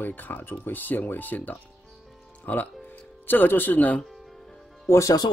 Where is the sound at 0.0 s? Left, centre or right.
Left.